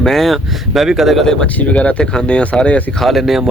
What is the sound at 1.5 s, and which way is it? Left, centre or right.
Speech, left.